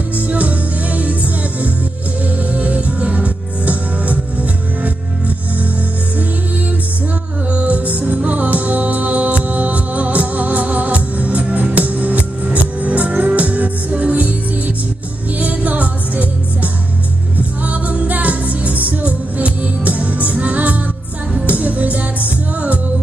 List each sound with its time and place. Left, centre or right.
0.3 s music: right
7.5 s music: right
15.3 s music: right